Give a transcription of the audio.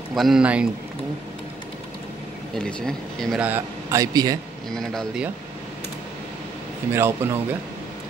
192, ये लीजिए, ये मेरा IP है, ये मैंने डाल दिया, ये मेरा ओपन हो गया।